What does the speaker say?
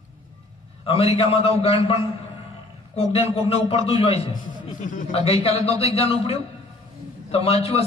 અમેરિકામાં તો આવું ગાંડપણ કોકને ને કોકને ઉપડતું જ હોય છે. આ ગઈકાલે જ નહોતું એક જણ ઉપડ્યું, તો વાંચ્યું.